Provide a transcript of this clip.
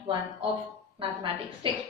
1 of mathematics text.